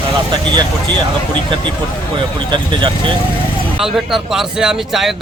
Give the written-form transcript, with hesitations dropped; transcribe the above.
রাস্তা ক্লিয়ার করছি, আরও পরীক্ষার্থী পরীক্ষা দিতে যাচ্ছে। কালভেটটার পাশে আমি চায়ের।